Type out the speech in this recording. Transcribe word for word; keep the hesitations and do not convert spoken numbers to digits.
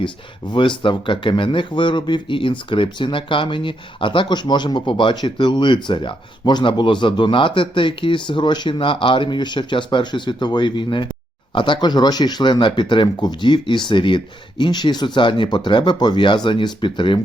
Виставка кам'яних виробів і інскрипцій на камені, а також можемо побачити лицаря. Можна було задонатити якісь гроші на армію ще в час Першої світової війни. А також гроші йшли на підтримку вдів і сиріт, інші соціальні потреби, пов'язані з підтримкою.